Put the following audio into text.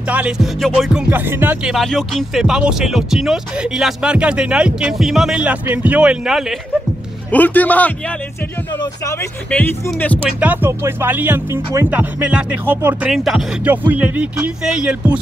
Tales. Yo voy con cadena que valió 15 pavos en los chinos y las marcas de Nike que encima me las vendió el Nale. ¡Última! Genial, ¿en serio no lo sabes? Me hizo un descuentazo, pues valían 50, me las dejó por 30. Yo fui, le di 15 y él puso.